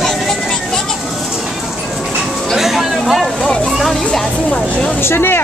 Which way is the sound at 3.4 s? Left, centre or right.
Centre.